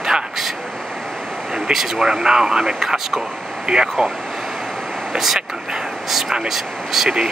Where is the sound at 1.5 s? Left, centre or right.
Centre.